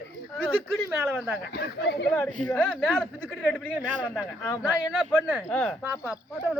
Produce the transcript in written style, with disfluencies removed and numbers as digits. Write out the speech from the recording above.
பிதுக்குடி மேல வந்தாங்க. மேல பிதுக்குடி ரெண்டு பிள்ளைங்க மேல வந்தாங்க. நான் என்ன பண்ணேன், பாப்பா.